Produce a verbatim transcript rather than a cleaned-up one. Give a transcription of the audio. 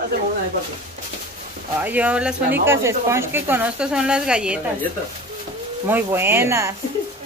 Ay, yo las únicas sponge que conozco son las galletas. Las galletas. Muy buenas.